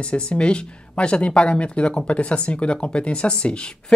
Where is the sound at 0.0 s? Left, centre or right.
Left.